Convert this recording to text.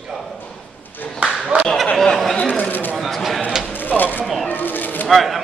Oh, come on. All right.